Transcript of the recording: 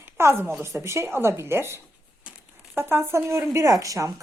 Lazım olursa bir şey alabilir. Zaten sanıyorum bir akşam.